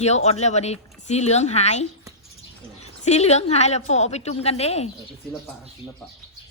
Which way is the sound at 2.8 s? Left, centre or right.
Left.